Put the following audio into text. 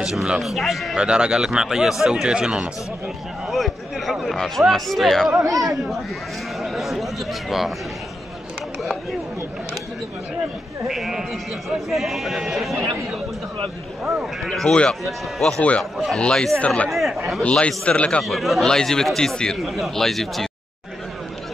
جملة الخوت بعدا راه قال لك معطيه 36 ونص. ها شوف ما السليعه تبارك. خويا واخويا الله يستر لك، الله يستر لك أخويا، الله يجيب لك التيسير، الله يجيب التيسير.